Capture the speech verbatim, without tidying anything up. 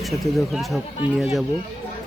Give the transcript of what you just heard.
একসাথে যখন সব নিয়ে যাব।